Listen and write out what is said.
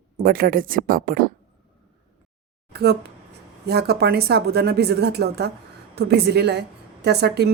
बटाट्याचे पापड. कप ह्या कपाने साबुदाणा भिजत घातला होता, तो भिजलेला आहे. त्यासाठी.